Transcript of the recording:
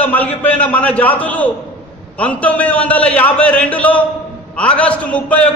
మలిగిపోయిన మన జాతులు 1952లో ఆగస్టు 31.